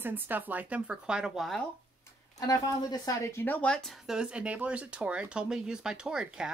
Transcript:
And stuff like them for quite a while. And I finally decided, you know what? Those enablers at Torrid told me to use my Torrid.